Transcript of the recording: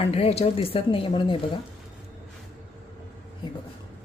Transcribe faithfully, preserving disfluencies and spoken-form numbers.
पांढऱ्या ह्याच्यावर दिसत नाही आहे म्हणून हे बघा, हे बघा.